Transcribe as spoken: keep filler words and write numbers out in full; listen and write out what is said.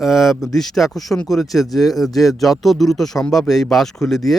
দৃষ্টি আকর্ষণ করেছে যে যে যত দ্রুত সম্ভব এই বাঁশ খুলে দিয়ে।